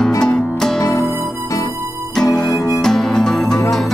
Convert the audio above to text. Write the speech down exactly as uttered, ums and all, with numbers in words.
You don't.